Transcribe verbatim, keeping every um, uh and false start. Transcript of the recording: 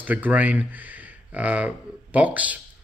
The green uh, box.